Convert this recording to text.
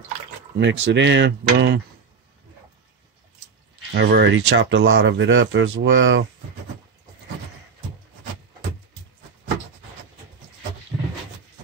Mix it in, boom. I've already chopped a lot of it up as well.